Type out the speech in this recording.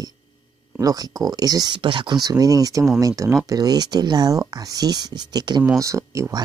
Lógico, eso es para consumir en este momento, ¿no? Pero este helado así esté cremoso, igual.